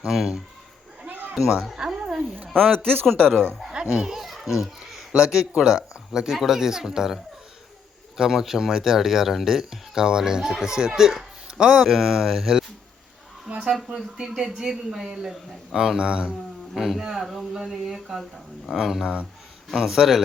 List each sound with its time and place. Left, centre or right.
0.1 s a man's voice: centre
1.0 s a sound: right
1.3 s a sound: centre
3.1 s speech: centre
3.7 s a child's voice: centre
8.2 s a man's voice: centre
16.7 s a man's voice: centre
19.0 s speech: right
19.7 s a man's voice: centre